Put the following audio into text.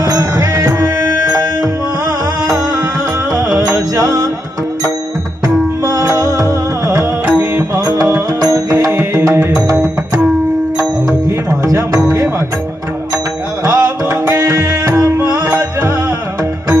माझ्या मागे मागे, अवघे माझ्या मागे मागे, अवघे माझ्या.